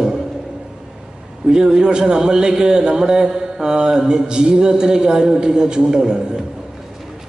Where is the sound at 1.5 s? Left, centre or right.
Centre.